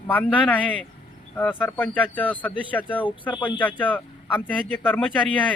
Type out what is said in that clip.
मानधन आहे सरपंचाचं, सदस्याचं, उपसरपंचाचं, आमचे हे जे कर्मचारी आहे.